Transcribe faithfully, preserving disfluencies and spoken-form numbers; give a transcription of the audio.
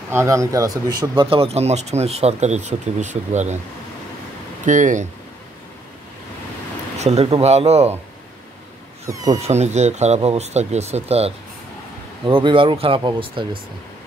আগামীকাল আছে বৃহস্পতিবার, তো আবার জন্মাষ্টমীর সরকারি ছুটি বৃহস্পতিবারে। কে শরীরটা একটু ভালো? শুক্র শনি যে খারাপ অবস্থা গেছে তার, রবিবারও খারাপ অবস্থা গেছে।